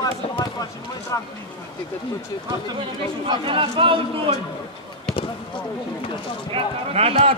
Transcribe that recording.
Gata.